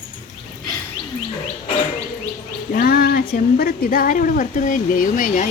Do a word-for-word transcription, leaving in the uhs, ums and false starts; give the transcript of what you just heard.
ആ ചെമ്പരത്തി ഇതാരും ഇവിടെ വറുത്തത്? ദൈവമേ, ഞാൻ.